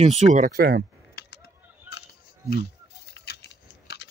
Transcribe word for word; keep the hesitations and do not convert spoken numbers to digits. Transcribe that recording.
ينسوه، راك فاهم.